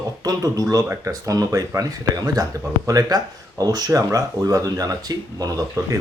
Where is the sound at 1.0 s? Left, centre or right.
Right.